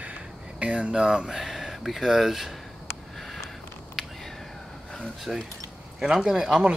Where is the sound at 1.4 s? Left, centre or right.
Centre.